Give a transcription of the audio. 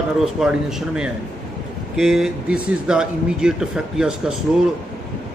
Nervous coordination में है कि this is the immediate effect या इसका स्लो।